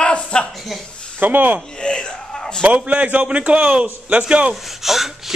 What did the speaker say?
Come on. Both legs open and close. Let's go. Open.